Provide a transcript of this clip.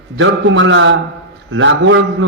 जर तुम्हाला लागवड.